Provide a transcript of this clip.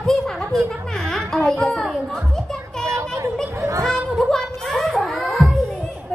พี่สารพีนักหนา อะไรอีกอะสลิม ก็คิดอย่างแกไงถึงได้กินชาอยู่ทุกวันนี้ ไม่